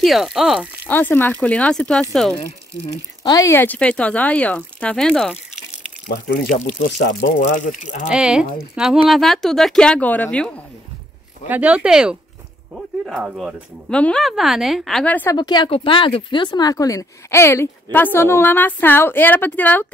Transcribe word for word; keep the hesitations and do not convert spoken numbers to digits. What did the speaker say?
Aqui, ó, ó, ó, seu Marcolino, ó a situação. É, uhum. Olha aí, a Feitosa, olha aí, ó. Tá vendo, ó? Marcolino já botou sabão, água. Ah, é, nós vamos lavar tudo aqui agora, viu? Cadê o teu? Vou tirar agora, Simão. Vamos lavar, né? Agora sabe o que é culpado? Viu, seu Marcolino? Ele passou num lamaçal e era pra tirar o